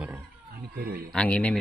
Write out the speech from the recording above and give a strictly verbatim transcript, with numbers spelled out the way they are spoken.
Kanigoro ya. Angine.